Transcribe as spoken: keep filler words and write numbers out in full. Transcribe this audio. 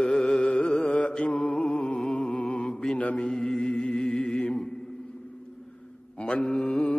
بنميم. من.